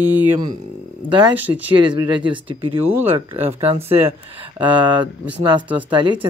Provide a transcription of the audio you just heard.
И дальше через Бригадирский переулок в конце 18 столетия.